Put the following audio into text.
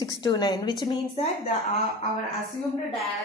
629, which means that our assumed direct